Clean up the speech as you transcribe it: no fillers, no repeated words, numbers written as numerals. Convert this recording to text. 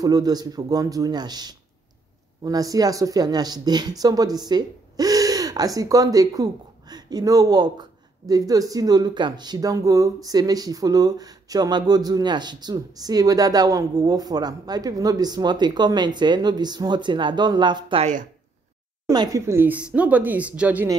Follow those people gone do nyash. Una see how Sophia nyash dey. Somebody say as e come dey cook, e no work. Davido still no look am. She don go say make she follow Chioma go do nyash too. See whether that one go work for am. My people, no be small thing. Comment, eh? No be small thing. I don laugh tire. My people, is nobody is judging.